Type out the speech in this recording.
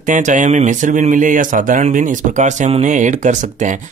हैं, चाहे हमें मिश्र बीन मिले या साधारण बीन, इस प्रकार से हम उन्हें ऐड कर सकते हैं।